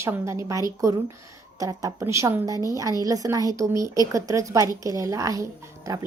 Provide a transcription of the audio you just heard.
शेंगदाणे बारीक करून. तर आता आपण शेंगदाणे आणि लसूण आहे तो मी एकत्रच बारीक केलेला आहे. तर आपल्या.